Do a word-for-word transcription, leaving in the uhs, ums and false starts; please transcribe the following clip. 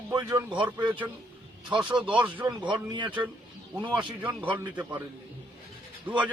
নব্বই জন ঘর পেয়েছেন, ছশো দশ জন ঘর নিয়েছেন, উনআশি জন ঘর নিতে পারেননি। দু।